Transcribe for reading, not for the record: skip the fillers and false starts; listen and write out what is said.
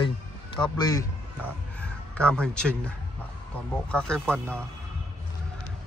Táp ly, đấy, cam hành trình này, đấy, toàn bộ các cái phần.